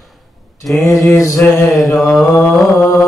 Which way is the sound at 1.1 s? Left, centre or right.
Left.